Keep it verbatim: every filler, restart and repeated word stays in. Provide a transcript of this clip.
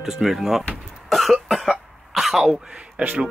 Fortest mulig nå. Au! Jeg slo.